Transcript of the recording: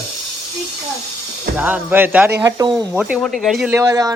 જાન ભાઈ, તારી હાટું મોટી મોટી ગાડીઓ લેવા જવાનું.